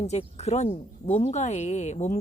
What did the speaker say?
이제 그런 몸과의